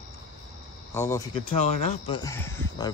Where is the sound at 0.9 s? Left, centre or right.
Centre.